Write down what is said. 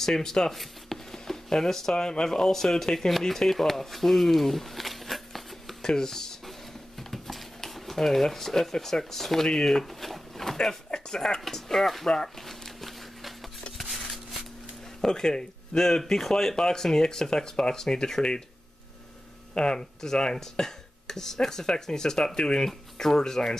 Same stuff. And this time I've also taken the tape off. Woo! Because, alright, that's FXX, what are you? FXX! Okay, the Be Quiet box and the XFX box need to trade designs. Because XFX needs to stop doing drawer designs.